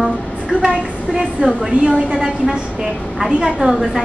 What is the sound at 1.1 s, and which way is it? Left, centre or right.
A woman's voice, centre.